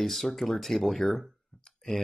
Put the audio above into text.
A circular table here, and